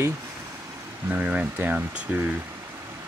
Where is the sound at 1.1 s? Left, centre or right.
Centre.